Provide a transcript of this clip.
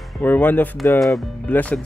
Where one of the Blessed